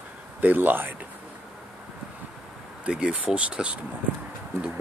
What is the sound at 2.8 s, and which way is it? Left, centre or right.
Speech, centre.